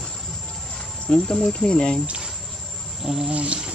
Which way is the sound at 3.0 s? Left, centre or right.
Centre.